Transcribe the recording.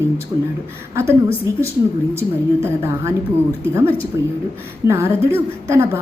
నిర్ణయించుకున్నాడు. అతను శ్రీకృష్ణుని గురించి మరియు తన దాహాన్ని పూర్తిగా మర్చిపోయాడు. నారదుడు తన